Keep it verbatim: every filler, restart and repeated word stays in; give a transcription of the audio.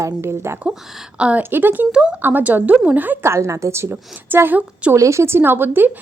প্যান্ডেল দেখো, এটা কিন্তু আমার যতদূর মনে হয় কালনাতে ছিল। যাই হোক, চলে এসেছি নবদ্বীপ।